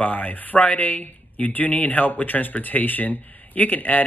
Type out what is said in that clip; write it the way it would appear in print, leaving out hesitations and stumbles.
By Friday. You do need help with transportation. You can add